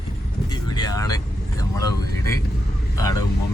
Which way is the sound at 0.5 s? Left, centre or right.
Centre.